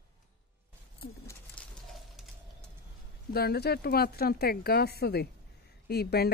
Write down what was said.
దొండ చెట్టు మాత్రం తెగ్గ వస్తుంది. ఈ బెండ.